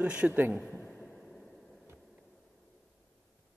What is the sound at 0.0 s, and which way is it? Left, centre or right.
Speech, centre.